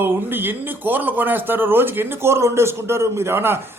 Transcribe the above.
ఉండి ఎన్ని కూరలు కొనేస్తారు? రోజుకి ఎన్ని కూరలు వండేసుకుంటారు? మీరు ఏమైనా?